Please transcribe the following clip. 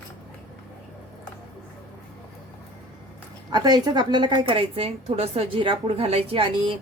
आता याच्यात आपल्याला काय करायचंय, थोडंसं जिरापूड घालायची आणि.